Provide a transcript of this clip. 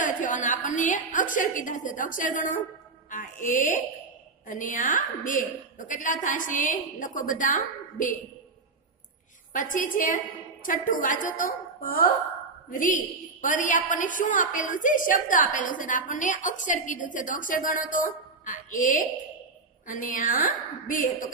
થયો અને આપણને અક્ષર કીધા છે, તો અક્ષર ગણો. આ એક અને આ બે, તો કેટલા થશે? લખો બધા બે. પછી છે છઠ્ઠું, વાંચો તો. પ રી. પરી આપણને શું આપેલું છે? શબ્દ આપેલો છે અને આપણને અક્ષર કીધું છે, તો અક્ષર ગણો તો આ એક અને આ બે, તો.